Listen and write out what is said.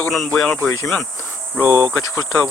그런 모양을 보여주시면 이렇게 쭉 훑어.